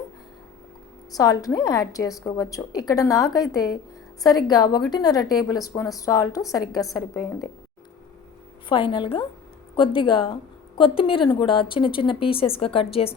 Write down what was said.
సాల్ట్ని యాడ్ చేసుకోవచ్చు. ఇక్కడ నాకైతే సరిగ్గా 1.5 table spoon salt సరిగ్గా సరిపోయింది. ఫైనల్గా కొద్దిగా కొత్తిమీరను కూడా చిన్న చిన్న పీసెస్గా కట్ చేసి.